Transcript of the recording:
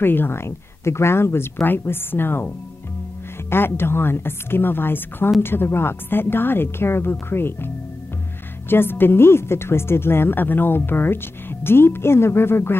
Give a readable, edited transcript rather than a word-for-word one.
Tree line, the ground was bright with snow. At dawn, a skim of ice clung to the rocks that dotted Caribou Creek. Just beneath the twisted limb of an old birch, deep in the river.